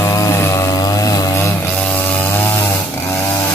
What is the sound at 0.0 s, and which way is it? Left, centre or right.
Chainsaw, left.